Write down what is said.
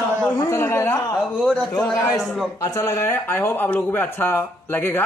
अच्छा लगा है ना? बहुत अच्छा लगा। तो गाइस, अच्छा लगा है। I hope आप लोगों को भी अच्छा लगेगा।